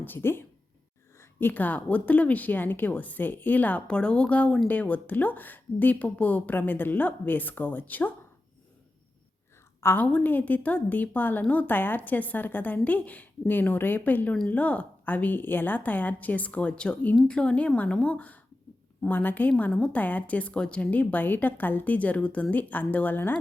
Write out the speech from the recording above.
మంచిది. ఇక ఒత్తుల విషయానికి వస్తే ఇలా పొడవుగా ఉండే ఒత్తులు దీపపు ప్రమిదల్లో వేసుకోవచ్చు. ఆవు నేతితో దీపాలను తయారు చేస్తారు కదండి. నేను రేపెల్లుండిలో అవి ఎలా తయారు చేసుకోవచ్చో ఇంట్లోనే మనము మనకై మనము తయారు చేసుకోవచ్చండి. బయట కల్తీ జరుగుతుంది, అందువలన.